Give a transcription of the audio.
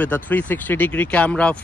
With the 360-degree camera.